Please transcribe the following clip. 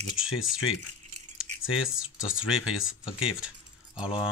The strip. The strip is the gift along.